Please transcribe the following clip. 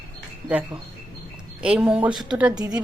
দেখো এই মঙ্গলসূত্রটা দিদি।